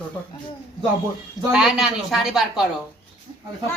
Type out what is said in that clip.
যা যা। হ্যাঁ নানি, শাড়ি বার করো। আরে।